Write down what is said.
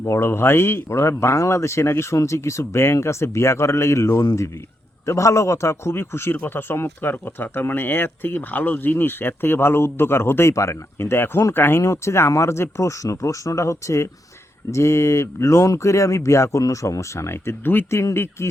বড় ভাই, বাংলাদেশে নাকি শুনছি কিছু ব্যাংক আছে বিয়া করার লাগি লোন দিবি। তো ভালো কথা, খুবই খুশির কথা, চমৎকার কথা। তার মানে এর থেকে ভালো জিনিস, এর থেকে ভালো উদ্যোগ আর হতেই পারে না। কিন্তু এখন কাহিনী হচ্ছে যে আমার যে প্রশ্নটা হচ্ছে যে লোন করে আমি বিয়া কোনো সমস্যা নাই, তো দুই তিনটি কি।